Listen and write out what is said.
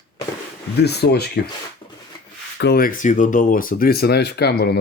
Дисочків в колекції додалося. Дивіться, навіть в камеру.